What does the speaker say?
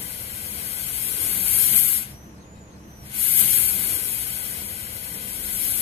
(no speech)